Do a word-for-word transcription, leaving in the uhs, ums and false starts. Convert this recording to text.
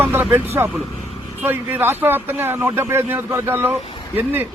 వందల బెల్ట్ షాపులు. సో ఇంక ఈ రాష్ట్ర వ్యాప్తంగా నూట డెబ్బై ఐదు నియోజకవర్గాల్లో ఎన్ని?